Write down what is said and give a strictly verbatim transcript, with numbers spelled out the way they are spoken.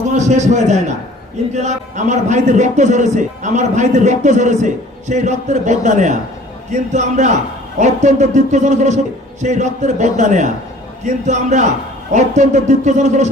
কখনো শেষ হয়ে যায় না। ইনকিলাব, আমার ভাইদের রক্ত ঝরেছে, আমার ভাইদের রক্ত ঝরেছে, সেই রক্তের বদলা নেয়া। কিন্তু আমরা অত্যন্ত দুঃখজনক হলো সেই রক্তের বদলা নেয়া। কিন্তু আমরা অত্যন্ত দুঃখজনক হলো।